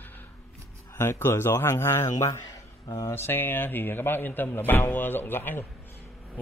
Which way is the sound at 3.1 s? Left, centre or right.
Left.